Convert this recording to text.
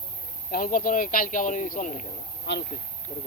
এখন বর্তমানে কালকে আবার এই চলে না আরতে।